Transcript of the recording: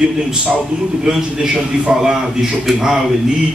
Eu dei um salto muito grande, deixando de falar de Schopenhauer, Nietzsche.